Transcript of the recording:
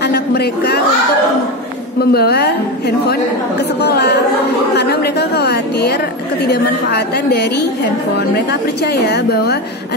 Anak mereka untuk membawa handphone ke sekolah karena mereka khawatir ketidakmanfaatan dari handphone. Mereka percaya bahwa